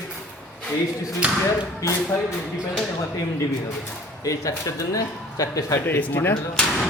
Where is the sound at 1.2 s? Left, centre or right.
Right.